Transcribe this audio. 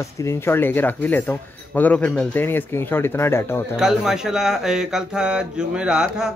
Screenshot लेके रख भी लेता हूँ, मगर वो फिर मिलते ही नहीं। स्क्रीनशॉट इतना डाटा होता है। कल माशाल्लाह, कल था जुमेरात था।